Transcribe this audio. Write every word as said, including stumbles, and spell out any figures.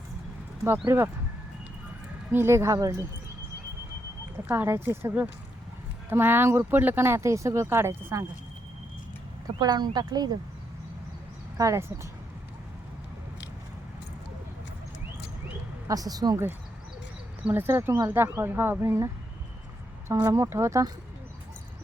बापरे बाप, मी लय घाबरली. तर काढायचे सगळं, तर माझ्या अंगावर पडलं का नाही आता हे सगळं काढायचं सांगा. थप्पड आणून टाकलं इथं काढायसाठी. असं सोंग आहे. तुम्हाला चला तुम्हाला दाखवा भावा बहीण. चांगला मोठा होता.